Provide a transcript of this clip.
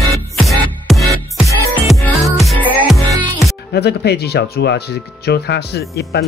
那这个佩奇小猪啊，其实就它是一般。